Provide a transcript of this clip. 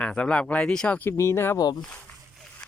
สำหรับใครที่ชอบคลิปนี้นะครับผม